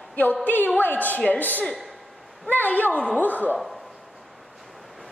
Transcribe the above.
有地位权势，那又如何？